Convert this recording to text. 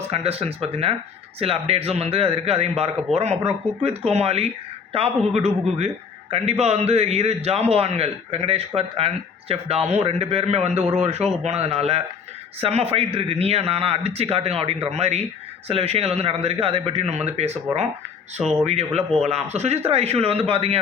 Contestants பற்றின சில அப்டேட்ஸும் வந்து அது இருக்குது, அதையும் பார்க்க போகிறோம். அப்புறம் cook with Comali top குக்கு டூப்பு குக்கு கண்டிப்பாக வந்து இரு ஜாம்பவான்கள் Venkatesh but and chef Damu ரெண்டு பேருமே வந்து ஒரு ஒரு ஷோக்கு போனதுனால செம்ம ஃபைட் இருக்குது. நீயா நானா அடித்து காட்டுங்க அப்படின்ற மாதிரி சில விஷயங்கள் வந்து நடந்திருக்கு. அதை பற்றி நம்ம வந்து பேச போகிறோம். ஸோ வீடியோக்குள்ளே போகலாம். ஸோ சுசித்ரா இஷ்யூவில் வந்து பார்த்தீங்க.